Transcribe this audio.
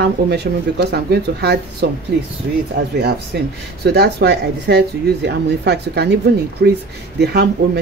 Armhole measurement because I'm going to add some pleats to it, as we have seen. So that's why I decided to use the armhole. In fact, you can even increase the armhole.